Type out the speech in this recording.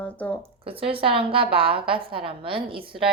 그술 사람과 마아가 사람은 이스라엘.